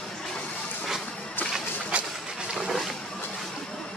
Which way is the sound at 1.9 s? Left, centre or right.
Right.